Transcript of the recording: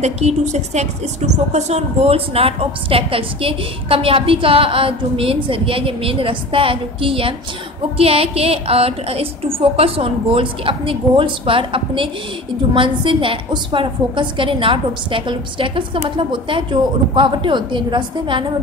The key to success is to focus on goals, not obstacles। के कामयाबी का जो मेन ज़रिया, ये मेन रास्ता है, जो की है, वो क्या है कि is to focus on goals, कि अपने गोल्स पर, अपने जो मंजिल है उस पर फोकस करें, not obstacle. Obstacles का मतलब होता है जो रुकावटें होती हैं, जो रास्ते में आने वाली।